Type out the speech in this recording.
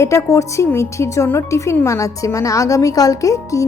এটা করছি মিঠির জন্য টিফিন বানাচ্ছি, মানে আগামীকালকে কি।